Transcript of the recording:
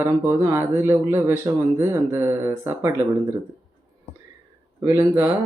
வரும்போதும் அதில் உள்ள விஷம் வந்து அந்த சாப்பாட்டில் விழுந்துருது. விழுந்தால்.